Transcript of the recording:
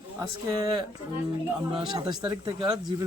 আজকে আমরা 27 তারিখ থেকে জীবন।